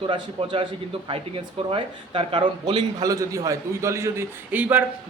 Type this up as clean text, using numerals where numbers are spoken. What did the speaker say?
80, 85 কিন্তু fighting score হয়। তার কারণ বোলিং ভালো যদি হয়, দুই দলই যদি এইবার।